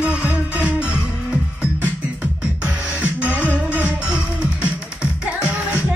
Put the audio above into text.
も向ける。何もない。